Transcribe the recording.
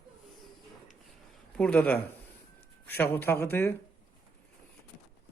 Burada da uşaq otağıdır.